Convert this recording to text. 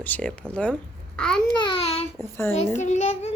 Şey yapalım. Anne. Efendim. Resimleri.